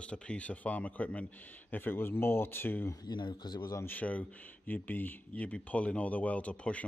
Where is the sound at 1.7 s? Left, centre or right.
Left.